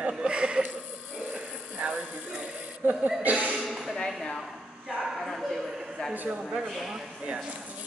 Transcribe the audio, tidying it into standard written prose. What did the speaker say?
Allergies only. But I know. I don't do it exactly. He's feeling better though, huh? Yeah.